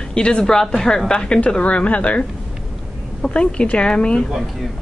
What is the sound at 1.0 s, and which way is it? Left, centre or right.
A woman's voice, centre.